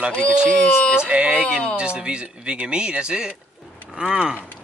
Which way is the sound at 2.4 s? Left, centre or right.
Right.